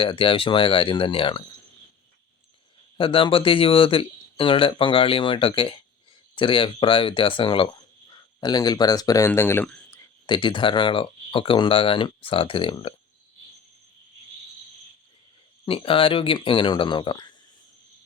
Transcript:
അത്യാവശ്യമായ കാര്യം തന്നെയാണ്. ദാമ്പത്യ ജീവിതത്തിൽ നിങ്ങളുടെ പങ്കാളിയുമായിട്ടൊക്കെ ചെറിയ അഭിപ്രായ വ്യത്യാസങ്ങളോ അല്ലെങ്കിൽ പരസ്പരം എന്തെങ്കിലും തെറ്റിദ്ധാരണകളോ ഒക്കെ ഉണ്ടാകാനും സാധ്യതയുണ്ട്. ഇനി ആരോഗ്യം എങ്ങനെയുണ്ടെന്ന് നോക്കാം.